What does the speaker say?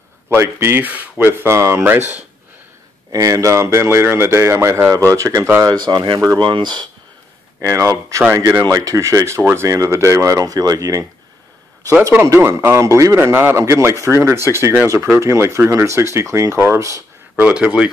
Like beef with rice. And then later in the day I might have chicken thighs on hamburger buns. And I'll try and get in like 2 shakes towards the end of the day when I don't feel like eating. So that's what I'm doing. Believe it or not, I'm getting like 360 grams of protein, like 360 clean carbs, relatively.